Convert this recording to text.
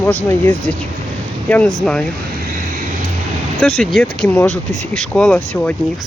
Можна їздити. Я не знаю. Це ж і дітки можуть, і школа сьогодні, і